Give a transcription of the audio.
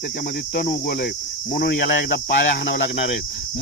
त्याच्यामध्ये तण उगवलंय, म्हणून याला एकदा पाळ्या हाणावं लागणार आहे.